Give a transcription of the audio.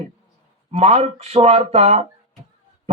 Mark సువార్త.